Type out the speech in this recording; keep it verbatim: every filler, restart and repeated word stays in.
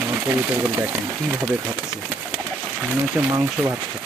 আমার কবুতরগুলো দেখেন কীভাবে খাচ্ছে, মনে হচ্ছে মাংস ভাত খাচ্ছে।